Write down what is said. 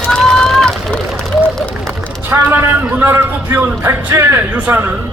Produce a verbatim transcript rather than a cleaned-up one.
찬란한 문화를 꽃피운 백제 유산은.